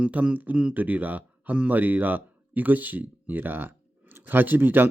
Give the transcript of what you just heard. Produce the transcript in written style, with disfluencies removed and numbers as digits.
정탐꾼들이라 한 말이라 이것이니라. 42장.